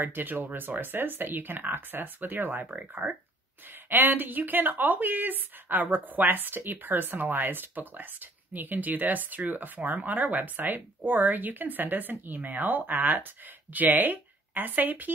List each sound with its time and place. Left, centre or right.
0.0 s speech: right
3.9 s speech: right